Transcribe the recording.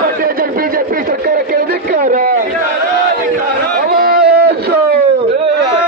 BJP ಸರ್ಕಾರಕ್ಕೆ ಧಿಕ್ಕಾರ.